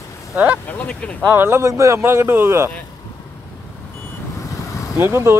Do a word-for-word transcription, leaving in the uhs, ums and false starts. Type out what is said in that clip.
ഏ വെള്ളം നിക്കണ്. ആ വെള്ളം നിന്ന് നമ്മളങ്ങോട്ട് പോവുക. നിങ്ങൾക്കും തോന്നി.